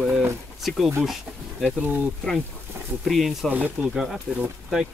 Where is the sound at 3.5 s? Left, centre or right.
Right.